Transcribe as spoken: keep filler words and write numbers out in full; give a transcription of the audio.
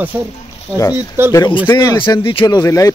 Pasar así, tal. Pero ustedes les han dicho a los de la E